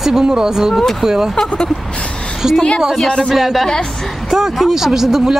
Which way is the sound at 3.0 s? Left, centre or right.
Left.